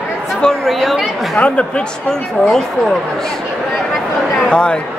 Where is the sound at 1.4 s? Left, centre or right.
Left.